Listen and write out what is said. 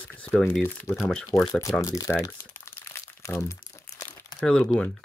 Spilling these with how much force I put onto these bags. Try a little blue one.